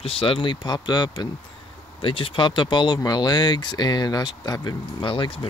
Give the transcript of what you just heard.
Just suddenly popped up, and they just popped up all over my legs, and my legs have been